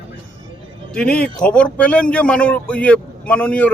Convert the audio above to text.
তিনি খবর পেলেন যে মাননীয়।